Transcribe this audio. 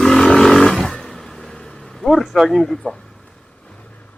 Kurczę, jak nim rzuca.